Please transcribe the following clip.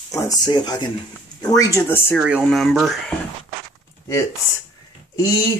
Let's see if I can read you the serial number. It's E.